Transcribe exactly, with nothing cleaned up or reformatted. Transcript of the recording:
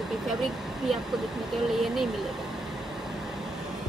Fabric भी आपको देखने के लिए नहीं मिलेगा।